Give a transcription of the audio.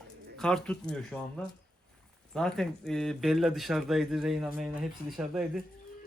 Kar tutmuyor şu anda. Zaten Bella dışarıdaydı, Reyna Meyna hepsi dışarıdaydı.